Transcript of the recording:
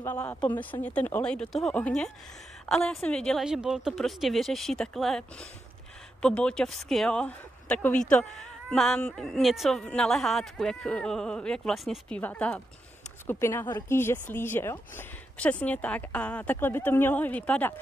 Pomyslně ten olej do toho ohně, ale já jsem věděla, že Bolt to prostě vyřeší takhle po bolťovsky, jo. Takový to mám něco na lehátku, jak vlastně zpívá ta skupina Horký žeslí, že jo. Přesně tak a takhle by to mělo vypadat.